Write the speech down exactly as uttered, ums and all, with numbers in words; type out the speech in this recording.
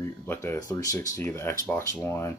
like the three sixty, the Xbox One.